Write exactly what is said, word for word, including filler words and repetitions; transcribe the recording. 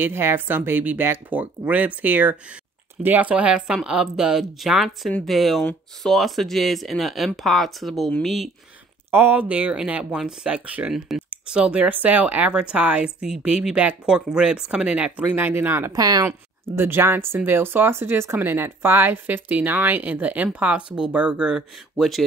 Did have some baby back pork ribs here. They also have some of the Johnsonville sausages and the Impossible meat all there in that one section. So their sale advertised the baby back pork ribs coming in at three ninety-nine a pound. The Johnsonville sausages coming in at five fifty-nine, and the Impossible Burger, which is